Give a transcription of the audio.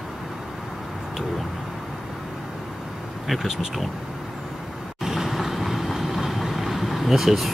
Dawn. Merry Christmas, Dawn. This is